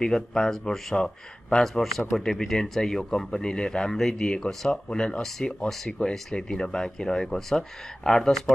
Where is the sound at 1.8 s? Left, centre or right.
Centre.